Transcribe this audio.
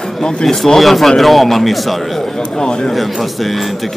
Någonting Det står i alla fall bra om man missar. Ja, det gör det. Även fast det inte.